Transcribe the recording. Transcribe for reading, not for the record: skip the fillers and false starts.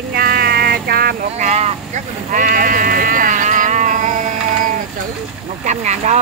Cho 100.000 đô.